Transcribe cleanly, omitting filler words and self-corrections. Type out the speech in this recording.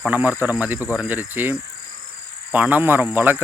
பனைமரத்தோட மதிப்பு குறைஞ்சிருச்சு. பனைமரம் வளர்க்க.